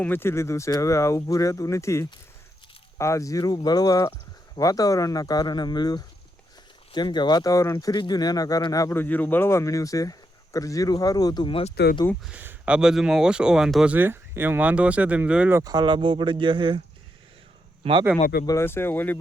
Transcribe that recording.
મથી લીધું છે. હવે આ ઊભું રહેતું નથી. આ જીરું બળવા વાતાવરણના કારણે મળ્યું, કેમ કે વાતાવરણ ફરી ગયું ને એના કારણે આપણું જીરું બળવા મળ્યું છે. જીરું સારું હતું, મસ્ત હતું. આ બાજુમાં ઓછો વાંધો છે, એમ વાંધો છે. તમે જોઈ લો, ખાલા બહુ પડી ગયા છે, માપે માપે બળે છે. ઓલી.